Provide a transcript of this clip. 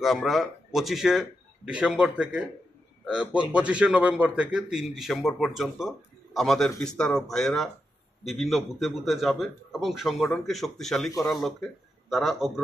আমরা 25শে ডিসেম্বর থেকে 25শে নভেম্বর থেকে 3 ডিসেম্বর পর্যন্ত আমাদের বিস্তারক ভাইয়েরা বিভিন্ন বুথে বুথে যাবে এবং সংগঠনকে শক্তিশালী করার লক্ষ্যে তারা।